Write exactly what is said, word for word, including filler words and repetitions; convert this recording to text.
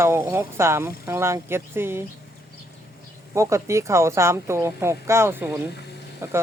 หกสามข้างล่างเจ็ดสี่ ปกติเข่าสามตัวหกเก้าศูนย์แล้วก็